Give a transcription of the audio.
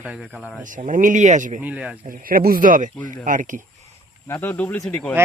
টাইপের কালার আসবে। আচ্ছা, মানে মিলিয়ে আসবে। মিলে আসবে। আচ্ছা, সেটা বুঝতে হবে বুঝতে হবে। আর কি। না তো ডুপ্লিসিটি করে।